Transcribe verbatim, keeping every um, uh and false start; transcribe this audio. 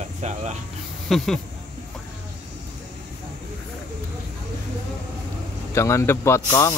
Salah. Jangan debat, Kang.